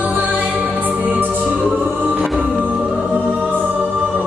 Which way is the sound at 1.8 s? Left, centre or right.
Right.